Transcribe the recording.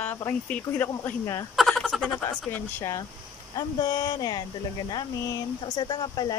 Parang feel ko hindi ako makahinga. So, tinataas ko yan siya. And then, ayan, tulugan namin. Tapos, ito nga pala,